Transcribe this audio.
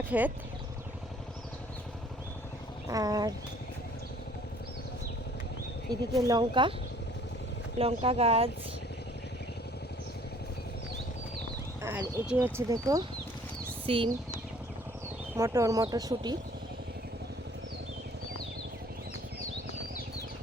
ক্ষেত। আর এদিকে লঙ্কা, লঙ্কা গাছ। আর এটি হচ্ছে দেখো সিম, মটরশুঁটি।